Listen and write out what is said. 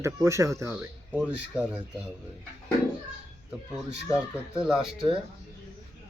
এটা পরিষ্কার হতে হবে। পরিষ্কার হতে হবে। তো পরিষ্কার করতে লাস্টে।